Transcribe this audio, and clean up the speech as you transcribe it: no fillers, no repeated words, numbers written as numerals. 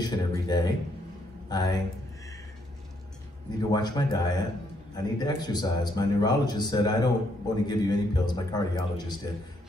Every day. I need to watch my diet. I need to exercise. My neurologist said, I don't want to give you any pills. My cardiologist did.